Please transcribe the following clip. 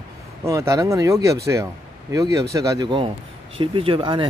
다른 거는 여기 없어요. 여기 없어 가지고 실비집 안에.